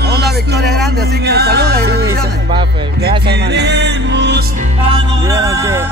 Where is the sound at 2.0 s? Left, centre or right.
Centre.